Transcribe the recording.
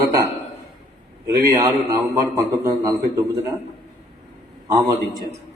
మొదట 26 నవంబర్ 1949న ఆమోదించారు.